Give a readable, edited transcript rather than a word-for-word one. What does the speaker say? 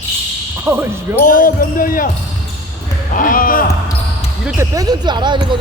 오, 몇 명이야? 아, 이럴 때 빼줄 줄 알아야 되거든.